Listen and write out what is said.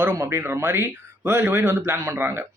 வரும் அப்படின்ற மாதிரி வேர்ல்டு வைடு வந்து பிளான் பண்ணுறாங்க.